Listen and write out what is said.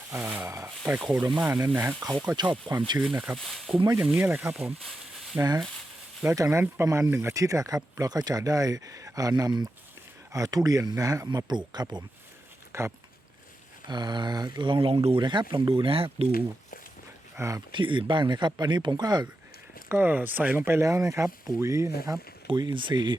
ไตรโคเดอร์มานั้นนะฮะเขาก็ชอบความชื้นนะครับ คุมไว้อย่างนี้แหละครับผม นะฮะแล้วจากนั้นประมาณ 1 อาทิตย์นะครับ เราก็จะได้ นำ ทุเรียนนะฮะมาปลูกครับผม ครับ ลองดูนะครับ ลองดูนะฮะดู ที่อื่นบ้างนะครับ อันนี้ผม ก็ใส่ลงไปแล้วนะครับ ปุ๋ยนะครับ ปุ๋ยอินทรีย์